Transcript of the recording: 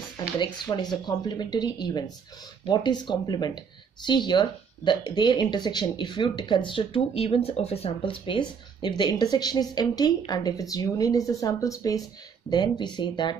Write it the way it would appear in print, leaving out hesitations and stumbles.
And the next one is the complementary events. What is complement? See here, their intersection. If you consider two events of a sample space, if the intersection is empty and if its union is the sample space, then we say that